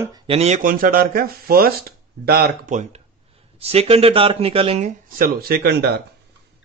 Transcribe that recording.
यानी ये कौन सा डार्क है? First dark point. Second dark निकालेंगे, चलो सेकंड डार्क।